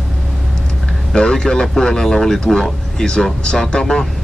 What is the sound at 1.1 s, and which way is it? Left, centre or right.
Speech, centre.